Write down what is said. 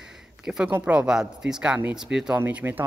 Porque foi comprovado fisicamente, espiritualmente, mentalmente.